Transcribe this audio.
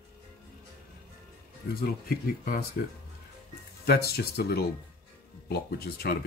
There's a little picnic basket. That's just a little block which is trying to be